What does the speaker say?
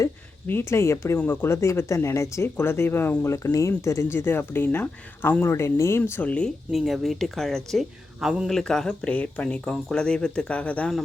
வீட்டில் எப்படி உங்கள் குலதெய்வத்தை நினச்சி, குலதெய்வம் உங்களுக்கு நேம் தெரிஞ்சுது அப்படின்னா அவங்களுடைய நேம் சொல்லி நீங்கள் வீட்டுக்கு அழைச்சி அவங்களுக்காக ப்ரேயர் பண்ணிக்கோங்க. குலதெய்வத்துக்காக தான்.